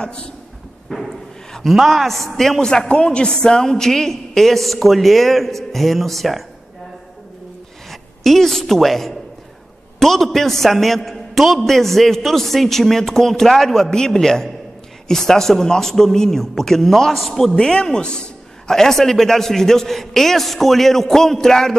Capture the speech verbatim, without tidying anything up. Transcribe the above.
Mas temos a condição de escolher renunciar. Isto é, todo pensamento, todo desejo, todo sentimento contrário à Bíblia está sob o nosso domínio, porque nós podemos, essa liberdade do Filho de Deus, escolher o contrário.